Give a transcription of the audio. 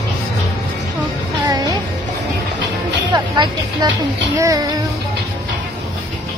Okay. This looks like it's nothing new.